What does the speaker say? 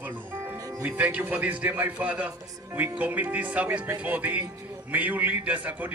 Lord. We thank you for this day, my Father. We commit this service before thee. May you lead us according.